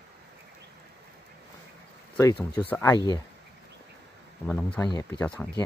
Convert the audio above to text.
这一种就是艾叶，我们农场也比较常见。